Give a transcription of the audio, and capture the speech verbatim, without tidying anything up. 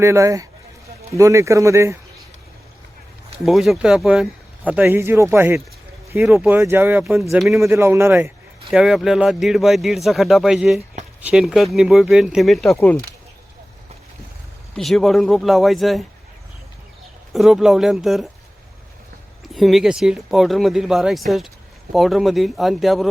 आहे दोन एकरमध्ये बघू शकतो आपण. आता ही जी रोपं आहेत, ही रोपं ज्यावेळी आपण जमिनीमध्ये लावणार आहे, त्यावेळी आपल्याला दीड बाय दीडचा खड्डा पाहिजे. शेणखत, निंबोळी पेंड, थेमेट टाकून पिशवी पाडून रोप लावायचं आहे. रोप लावल्यानंतर ह्युमिक ॲसिड पावडरमधील, बारा एकसष्ट पावडरमधील आणि त्याबरोबर.